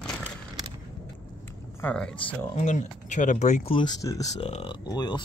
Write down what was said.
Alright, so I'm gonna try to break loose this oil.